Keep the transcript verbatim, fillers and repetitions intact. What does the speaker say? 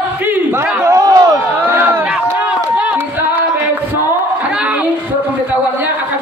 Bagus. Kita besok hari ini surat pemberitahuannya akan.